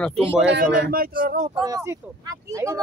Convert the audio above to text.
Los tumbos eso, el maestro de rojo, pedacito. Aquí.